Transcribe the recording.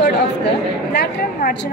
Of the lateral margin.